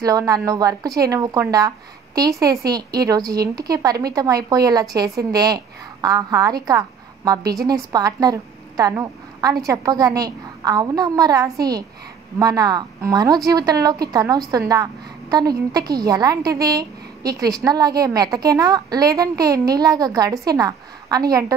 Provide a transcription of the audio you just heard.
లో నన్ను వర్క్ చేయనివ్వకుండా తీసేసి ఈరోజు ఇంటికి పరిమితం అయిపోయేలా చేసిందే ఆ హారిక, మా బిజినెస్ పార్ట్నర్ తను అని చెప్పగానే, అవునమ్మ రాసి, మన మనో జీవితంలోకి తను వస్తుందా? తను ఇంతకీ ఎలాంటిది? ఈ కృష్ణలాగే మెతకేనా లేదంటే నీలాగా గడిసేనా అని అంటూ.